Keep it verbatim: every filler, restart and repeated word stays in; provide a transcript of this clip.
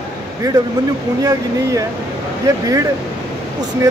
भीड़ अभिमन्यु पूनिया की नहीं है, ये भीड़ उस।